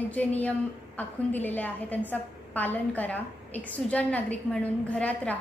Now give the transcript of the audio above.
जे नियम आखून दिलेले आहे त्यांचा पालन करा. एक सुजाण नागरिक म्हणून घरात राहा.